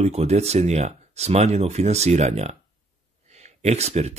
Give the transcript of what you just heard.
Decenija smanjenog finansiranja. Eksperti.